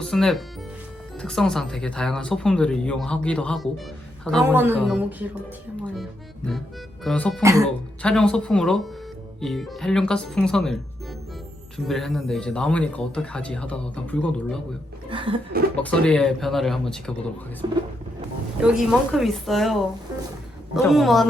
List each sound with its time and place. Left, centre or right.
0.0 s speech: centre
7.4 s speech: centre
8.0 s speech: centre
11.9 s speech: centre
15.1 s speech: centre
15.7 s speech: centre
17.6 s speech: centre
18.6 s speech: centre